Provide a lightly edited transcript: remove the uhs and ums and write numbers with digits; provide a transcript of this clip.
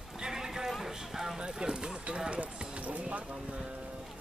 Kevin de Kuipers aan Ik heb een ding filmpje van.